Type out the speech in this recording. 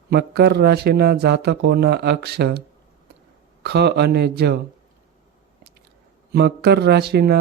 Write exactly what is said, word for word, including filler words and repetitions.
મકર રાશિના જાતકોના અક્ષર ખ અને જ. મકર રાશિના.